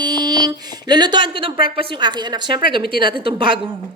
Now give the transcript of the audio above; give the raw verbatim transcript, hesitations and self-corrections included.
Lulutuan ko ng breakfast yung aking anak. Siyempre, gamitin natin itong bagong